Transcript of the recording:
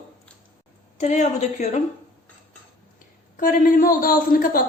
Tereyağımı döküyorum. Karamelim oldu. Altını kapattım.